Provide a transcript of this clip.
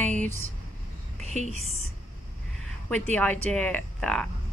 Made peace with the idea that